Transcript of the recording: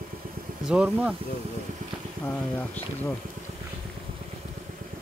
Zo'rmi? Zo'r, zo'r. Ha, yaxshi, zo'r.